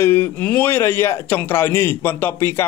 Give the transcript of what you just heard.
មួយរយៈចុងក្រោយនេះ បន្ទាប់ពីការ